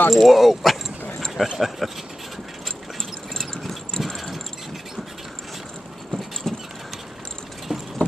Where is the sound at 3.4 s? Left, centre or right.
Centre.